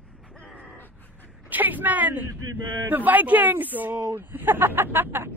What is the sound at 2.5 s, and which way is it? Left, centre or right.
Speech, right.